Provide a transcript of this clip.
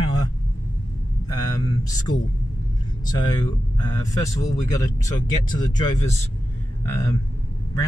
School. So first of all, we've got to sort of get to the Drovers.